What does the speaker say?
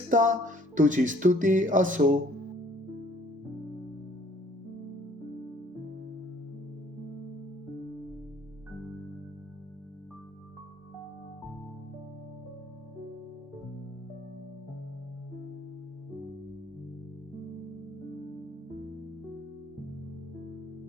ख्रिस्ता तुजी स्तुती असो.